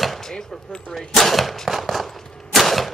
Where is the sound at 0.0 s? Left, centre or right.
Centre.